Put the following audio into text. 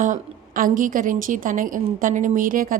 అంగీకరించి తనని మీరే కదా.